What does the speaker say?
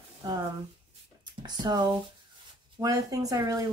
So one of the things I really